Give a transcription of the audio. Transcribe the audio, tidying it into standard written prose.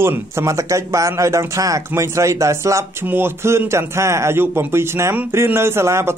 សមត្ថកិច្ចបានឲ្យដឹងថា ក្មេងស្រីដែលស្លាប់ឈ្មោះធឿនចន្ទថា អាយុ7ឆ្នាំ រៀននៅសាលាប